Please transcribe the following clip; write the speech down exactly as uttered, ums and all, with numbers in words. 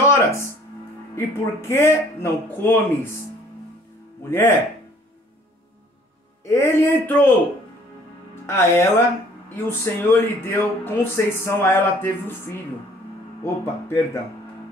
Choras? E por que não comes? Mulher, ele entrou a ela e o Senhor lhe deu conceição, a ela teve um filho. Opa, perdão.